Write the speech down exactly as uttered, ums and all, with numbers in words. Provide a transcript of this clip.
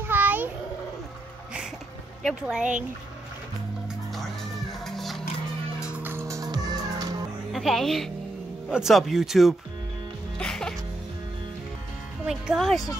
Hi. They're playing. Okay. What's up, YouTube? Oh my gosh, it's